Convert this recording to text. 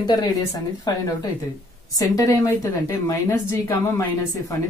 Radius అనేది find out అవుతుంది. Centre ఏమైతుంది అంటే minus g comma minus f అనేది.